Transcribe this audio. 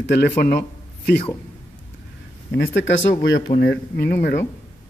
Teléfono fijo. En este caso voy a poner mi número.